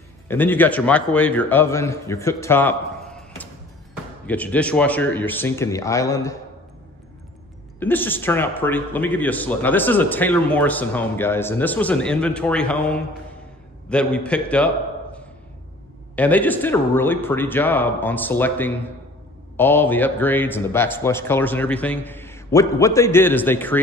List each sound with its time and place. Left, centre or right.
0.3 s a man's voice: centre
4.3 s a man's voice: centre
7.8 s a man's voice: centre
16.2 s a man's voice: centre